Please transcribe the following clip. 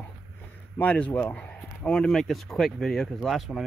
Might as well. I wanted to make this a quick video because last one I